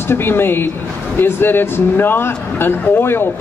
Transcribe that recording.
To be made is that it's not an oil.